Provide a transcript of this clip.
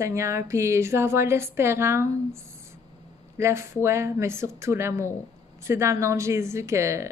Seigneur. Puis je veux avoir l'espérance, la foi, mais surtout l'amour. C'est dans le nom de Jésus que